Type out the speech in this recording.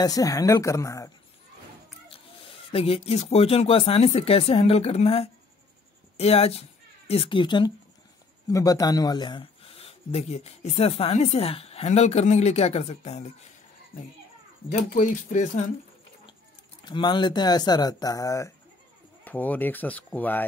कैसे हैंडल करना है। देखिए इस क्वेश्चन को आसानी से कैसे हैंडल करना है ये आज इस क्वेश्चन में बताने वाले हैं। देखिए इसे आसानी से हैंडल करने के लिए क्या कर सकते हैं। देखिए जब कोई एक्सप्रेशन मान लेते हैं ऐसा रहता है 4x²